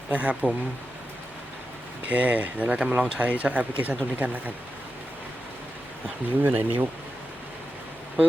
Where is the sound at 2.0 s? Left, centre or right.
Right.